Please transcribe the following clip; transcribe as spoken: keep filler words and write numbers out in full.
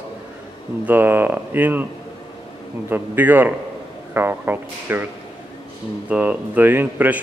The in the bigger, how, how to tell it, the, the in pressure.